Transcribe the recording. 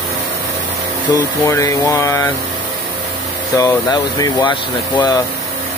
221. So that was me washing the quail.